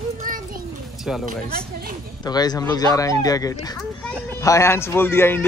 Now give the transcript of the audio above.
चलो गाइस, तो गाइस हम लोग जा रहे हैं इंडिया गेट। आयांश बोल दिया इंडिया।